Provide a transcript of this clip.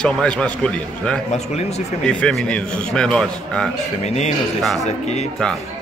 São mais masculinos, né? Masculinos e femininos. E femininos, os menores. Ah. Os femininos, esses aqui. Tá.